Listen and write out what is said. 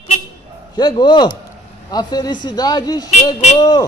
Chegou! A felicidade chegou!